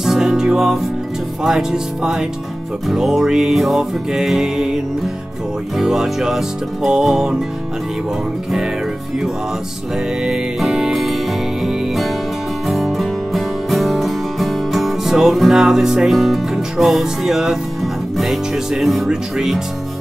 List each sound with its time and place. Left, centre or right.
0.0 s music: centre
5.8 s music: centre
10.6 s music: centre